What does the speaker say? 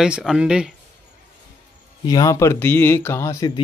इस अंडे यहाँ पर दिए हैं, कहाँ से दिए?